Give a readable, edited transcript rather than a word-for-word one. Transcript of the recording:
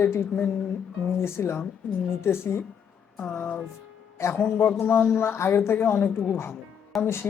Treatment নিয়েছিলাম, নিতেছি। এখন বর্তমান আগের থেকে অনেকটুকু ভালো। আমি।